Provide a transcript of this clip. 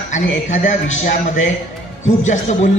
आणि एखाद्या विषयामध्ये खूप जास्त बोलले.